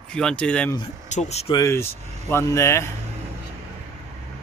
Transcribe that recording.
If you undo them Torx screws, one there.